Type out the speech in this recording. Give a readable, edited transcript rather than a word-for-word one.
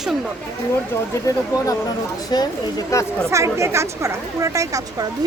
সুন্দর। পিওর জর্জেটের উপর আপনার হচ্ছে এই যে কাজ করা, সাইড দিয়ে কাজ করা, পুরোটাই কাজ করা। দুই।